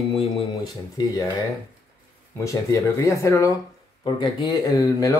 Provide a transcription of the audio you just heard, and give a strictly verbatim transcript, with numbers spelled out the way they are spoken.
Muy, muy, muy sencilla, ¿eh? Muy sencilla, pero quería hacerlo porque aquí el melón.